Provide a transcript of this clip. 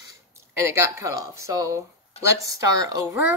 And it got cut off. So let's start over.